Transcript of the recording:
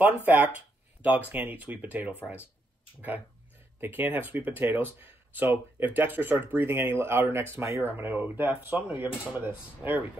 Fun fact, dogs can't eat sweet potato fries, okay? They can't have sweet potatoes. So if Dexter starts breathing any louder next to my ear, I'm going to go deaf. So I'm going to give him some of this. There we go.